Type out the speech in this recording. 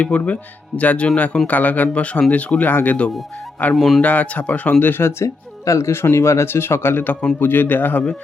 পড়বে, যার জন্য এখন কালাকাঁদ বা সন্দেশগুলি আগে দেবো। আর মন্ডা ছাপা সন্দেশ আছে, কালকে শনিবার আছে সকালে, তখন পুজোয় দেওয়া হবে।